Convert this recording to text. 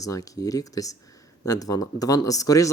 Знаю, який рік десь. Не, 2, 2, скоріш.